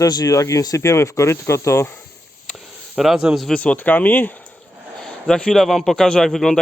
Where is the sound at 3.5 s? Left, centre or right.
Left.